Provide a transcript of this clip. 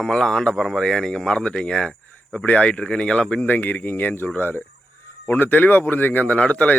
நம்மெல்லாம் ஆண்ட பரம்பரையை நீங்கள் மறந்துட்டீங்க, எப்படி ஆகிட்டுருக்கு, நீங்கள்லாம் பின்தங்கி இருக்கீங்கன்னு சொல்கிறாரு. ஒன்று தெளிவாக புரிஞ்சுங்க, அந்த நடுத்தலை.